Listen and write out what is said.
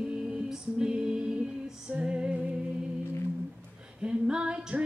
Keeps me sane in my